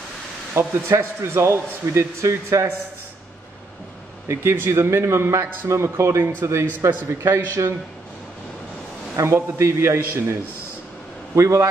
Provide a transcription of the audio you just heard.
Of the test results, we did two tests. It gives you the minimum maximum according to the specification and what the deviation is. We will